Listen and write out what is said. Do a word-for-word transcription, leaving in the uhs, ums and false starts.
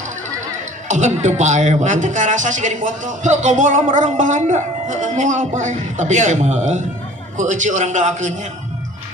Oh, teu paeh. Nah, teu karasa siga dipoto. Heuh, komo lamun orang Belanda. Moal paeh. Tapi Iya. ke mah heueuh. Ku ece urang doakeun nya.